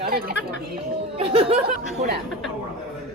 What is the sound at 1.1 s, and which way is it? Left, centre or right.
Speech, right.